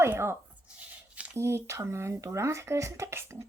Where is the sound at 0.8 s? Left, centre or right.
Centre.